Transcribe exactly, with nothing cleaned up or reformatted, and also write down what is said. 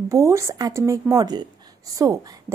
Bohr's atomic model. So, the